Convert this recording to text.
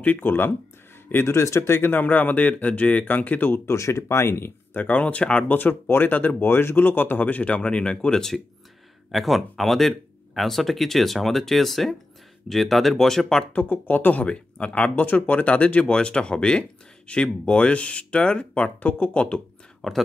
Complete করলাম, এই দুটো স্টেপ থেকে কিন্তু আমরা আমাদের যে কাঙ্ক্ষিত উত্তর সেটি পাইনি। তার কারণ হচ্ছে 8 বছর পরে তাদের বয়সগুলো কত হবে সেটা আমরা নির্ণয় করেছি। এখন আমাদের অ্যান্সারটা কী চেয়েছে? আমাদের চেয়েছে যে তাদের বয়সের পার্থক্য কত হবে, আর 8 বছর পরে তাদের যে বয়সটা হবে সেই বয়সটার পার্থক্য কত, অর্থাৎ।